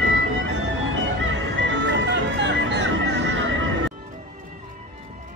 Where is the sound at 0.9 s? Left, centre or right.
Right.